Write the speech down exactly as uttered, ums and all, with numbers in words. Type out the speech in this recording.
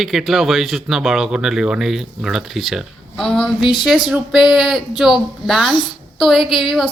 કેટલા વયજૂથના બાળકોને લેવાની ગણતરી છે? અ, વિશેષ રૂપે જો ડાન્સ તો એક એવી વસ્તુ.